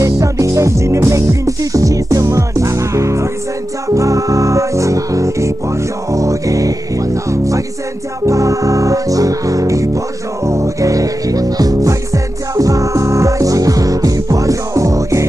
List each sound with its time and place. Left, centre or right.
0.0 s music: right